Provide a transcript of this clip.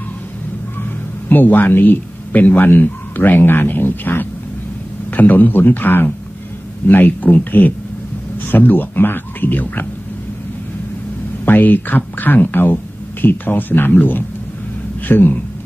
เมื่อวานนี้เป็นวันแรงงานแห่งชาติ ถนนหนทางในกรุงเทพสะดวกมากทีเดียวครับ ไปคับข้างเอาที่ท้องสนามหลวง ซึ่ง